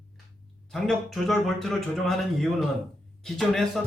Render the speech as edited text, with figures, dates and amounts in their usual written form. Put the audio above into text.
장력 조절 볼트를 조정하는 이유는 기존에